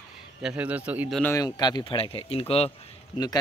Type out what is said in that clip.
जैसे दोस्तों इन दोनों में काफ़ी फ़र्क है, इनको।